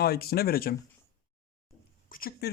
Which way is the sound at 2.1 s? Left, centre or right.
Left.